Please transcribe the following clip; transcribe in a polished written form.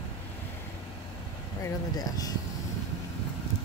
Right on the dash.